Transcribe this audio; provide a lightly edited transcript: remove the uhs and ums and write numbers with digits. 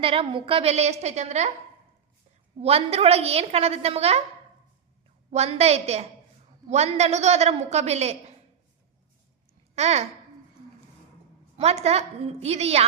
ಒಂದರ ಮುಖ ಬೆಲೆ ಎಷ್ಟೈತೆ ಅಂದ್ರೆ, ಒಂದ್ರೊಳಗೆ ಏನು ಕಾಣತೈತೆ ನಮಗ? ಒಂದ ಐತೆ. ಒಂದ್ ಅನ್ನೋದು ಅದರ ಮುಖ ಬೆಲೆ. ಹಾಂ, ಮತ್ತು ಇದು ಯಾವ.